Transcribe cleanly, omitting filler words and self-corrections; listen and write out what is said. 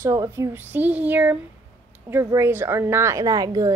So if you see here, your grades are not that good.